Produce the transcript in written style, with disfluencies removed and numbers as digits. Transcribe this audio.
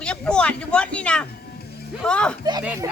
ยังปวดอยู่บนนี่นะ โอ้ เต้น